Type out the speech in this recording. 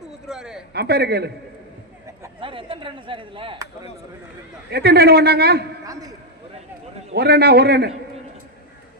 Umpire கேளு. Sir, எத்தனை run sir இதுல? எத்தனை ரன் ஓடினாங்க? ஒரு ரன்னா, ஒரு ரன்.